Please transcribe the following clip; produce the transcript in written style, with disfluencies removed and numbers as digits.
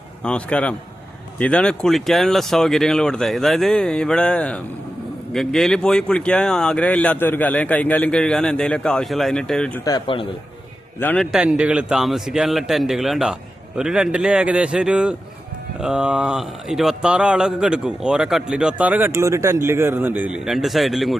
നമസ്കാരം. ഇതാണ് കുളിക്കാനുള്ള സൗകര്യങ്ങൾ ഇവിടുത്തെ. അതായത് ഇവിടെ ഗംഗയിൽ പോയി കുളിക്കാൻ ആഗ്രഹമില്ലാത്തവർക്ക് അല്ലെങ്കിൽ കൈയും കാലും കഴുകാൻ എന്തെങ്കിലുമൊക്കെ ആവശ്യമുള്ള അതിനിട്ട് ടാപ്പാണിത്. ഇതാണ് ടെൻറ്റുകൾ, താമസിക്കാനുള്ള ടെൻറ്റുകൾ കണ്ടോ. ഒരു ടെൻറ്റിൽ ഏകദേശം ഒരു 26 ആളൊക്കെ കിടക്കും. ഓരോ കട്ടിൽ 26 കട്ടിൽ ഒരു ടെൻറ്റിൽ കയറുന്നുണ്ട് ഇതിൽ രണ്ട് സൈഡിലും കൂടി.